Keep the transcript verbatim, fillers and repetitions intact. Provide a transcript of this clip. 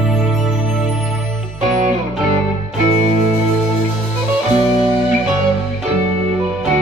(no speech)